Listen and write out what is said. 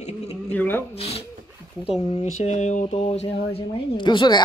Nhiều lắm. Phụ tùng xe ô tô, xe hơi, xe máy nhiều. Cứ suốt ngày.